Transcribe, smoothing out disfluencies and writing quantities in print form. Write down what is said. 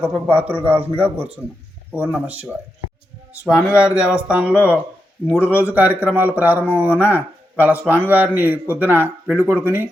కృపకు పాత్రలు కావాల్సిందిగా కోరుతున్నాం. ఓం నమః శివాయ. స్వామివారి దేవస్థానంలో 3 రోజు కార్యక్రమాలు ప్రారంభమవున వాళ్ళ స్వామివారిని పొద్దున పెళ్లి కొడుకుని.